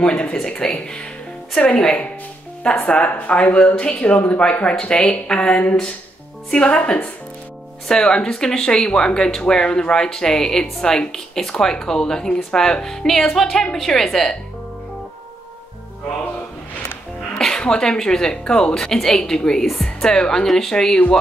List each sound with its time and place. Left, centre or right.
0.0 s a woman's voice: centre
17.4 s speech: centre